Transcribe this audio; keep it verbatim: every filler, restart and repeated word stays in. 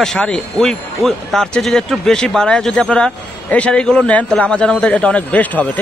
শাড়ি ওই ওই তার চেয়ে যদি একটু বেশি বাড়ায় যদি আপনারা এই শাড়িগুলো নেন তাহলে আমার জানার মধ্যে এটা অনেক বেস্ট হবে।